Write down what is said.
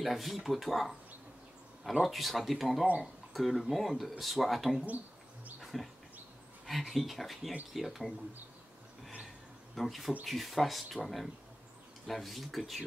La vie pour toi. Alors tu seras dépendant que le monde soit à ton goût. Il n'y a rien qui est à ton goût. Donc il faut que tu fasses toi-même la vie que tu